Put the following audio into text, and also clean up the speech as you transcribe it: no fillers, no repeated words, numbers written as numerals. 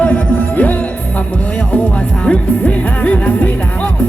เยอะ มือโอ้ว่าสาวห้างดังไม่ดัง